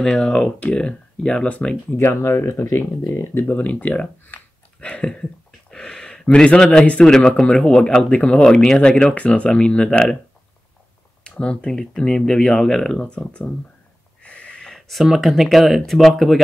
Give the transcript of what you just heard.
Och jävlas med grannar runt omkring. Det behöver ni inte göra. Men det är sådana där historier man kommer ihåg, alltid kommer ihåg. Ni har säkert också något sånt här minne där. Någonting lite, ni blev jagade eller något sånt som man kan tänka tillbaka på.